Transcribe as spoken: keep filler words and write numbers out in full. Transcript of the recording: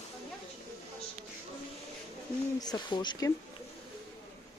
И сапожки.